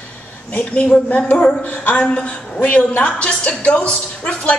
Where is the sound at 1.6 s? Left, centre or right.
Left.